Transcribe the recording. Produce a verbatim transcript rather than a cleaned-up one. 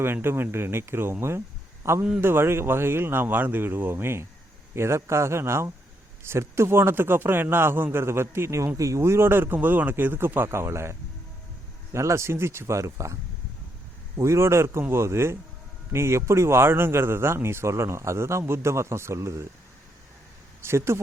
வேண்டும் என்று நினைக்கிறோமோ அந்த வழி வகையில் நாம் வாழ்ந்து விடுவோமே. எதற்காக நாம் செத்து போனதுக்கப்புறம் என்ன ஆகுங்கிறத பற்றி நீ உனக்கு உயிரோடு இருக்கும்போது உனக்கு எதுக்குப்பா கவலை? நல்லா சிந்திச்சு பாருப்பா. உயிரோடு இருக்கும்போது நீ எப்படி வாழணுங்கிறத தான் நீ சொல்லணும். அதுதான் புத்த மதம் சொல்லுது. செத்து.